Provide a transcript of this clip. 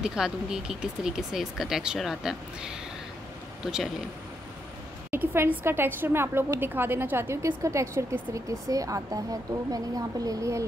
दिखा दूंगी कि किस तरीके से इसका टेक्सचर आता है। तो चलिए देखिए फ्रेंड्स, इसका टेक्सचर मैं आप लोगों को दिखा देना चाहती हूँ कि इसका टेक्सचर किस तरीके से आता है। तो मैंने यहाँ पर ले ली है।